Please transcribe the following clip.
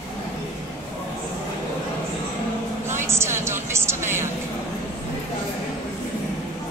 Lights turned on, Mr. Mayak.